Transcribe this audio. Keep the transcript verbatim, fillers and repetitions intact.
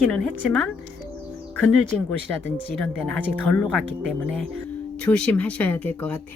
했지만 그늘진 곳이라든지 이런 데는 아직 덜 녹았기 때문에 조심하셔야 될 것 같아요.